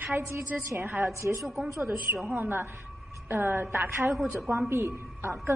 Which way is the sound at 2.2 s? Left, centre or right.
Right.